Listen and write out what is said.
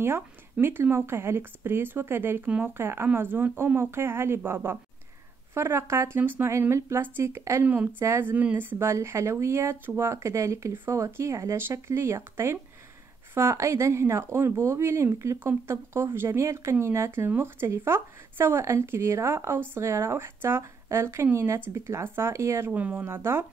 مثل موقع علي اكسبريس وكذلك موقع أمازون أو موقع علي بابا. فراقات المصنوعين من البلاستيك الممتاز بالنسبة للحلويات وكذلك الفواكه على شكل يقطين. فأيضا هنا أنبوب اللي يمكن لكم تطبقوه في جميع القنينات المختلفة سواء كبيرة أو صغيرة أو حتى القنينات مثل العصائر والمناضة.